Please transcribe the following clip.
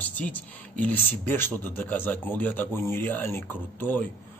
Мстить или себе что-то доказать, мол, я такой нереальный, крутой.